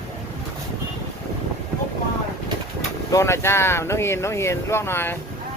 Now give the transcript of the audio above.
ลวกหน่อยจ้าน้องหินน้องหินลวกหน่อย